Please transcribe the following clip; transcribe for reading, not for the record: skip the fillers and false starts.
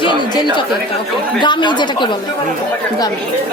Jelly চকলেটটা, ওকে, gummy যেটাকে বলে, গামি।